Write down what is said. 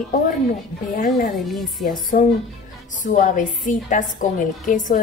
Horno. Vean la delicia, son suavecitas con el queso.